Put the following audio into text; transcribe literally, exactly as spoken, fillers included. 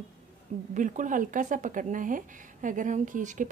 बिल्कुल हल्का सा पकड़ना है। अगर हम खींच के।